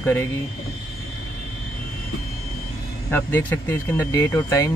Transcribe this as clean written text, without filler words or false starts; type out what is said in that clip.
करेगी। आप देख सकते हैं इसके अंदर डेट और टाइम।